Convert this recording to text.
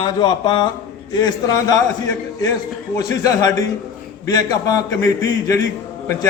جو آپاں اس طرح دا اسیں اک ایہہ کوشش آ ساڈی وی اک آپاں کمیٹی جیہڑی پنچایت۔